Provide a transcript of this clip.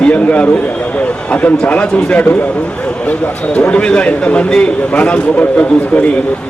CM గారు అతను చాలా చూశాడు. రోడ్డు మీద ఎంతమంది ప్రాణాలు పోగొట్టడం చూసుకొని.